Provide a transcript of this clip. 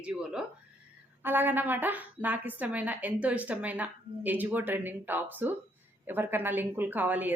అజియోలో. అలాగన్నమాట. నాకు ఇష్టమైన, ఎంతో ఇష్టమైన అజియో ట్రెండింగ్ టాప్స్ ఎవరికన్నా లింకులు కావాలి.